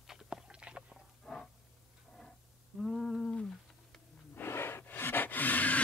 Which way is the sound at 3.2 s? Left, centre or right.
Centre.